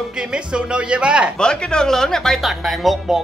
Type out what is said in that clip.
Kimetsu no Yaiba. Với cái đơn lớn này bay tặng bạn một bộ.